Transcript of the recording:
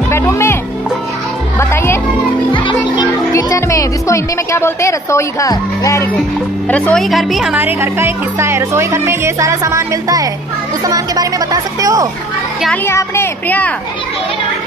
Bedroom में? बताइए। Kitchen में, जिसको हिंदी में क्या बोलते हैं? रसोई घर। Very good. रसोई घर भी हमारे घर का एक हिस्सा है। रसोई घर में ये सारा सामान मिलता है। उस सामान के बारे में बता सकते हो? क्या लिया आपने प्रिया?